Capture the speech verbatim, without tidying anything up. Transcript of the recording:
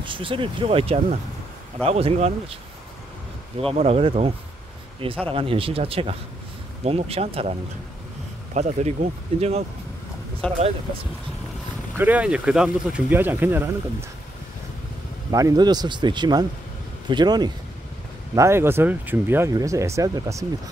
추스릴 필요가 있지 않나 라고 생각하는 거죠. 누가 뭐라 그래도 이 살아가는 현실 자체가 녹록치 않다라는 걸 받아들이고 인정하고 살아가야 될 것 같습니다. 그래야 이제 그 다음도 또 준비하지 않겠냐라는 겁니다. 많이 늦었을 수도 있지만 부지런히 나의 것을 준비하기 위해서 애써야 될 것 같습니다.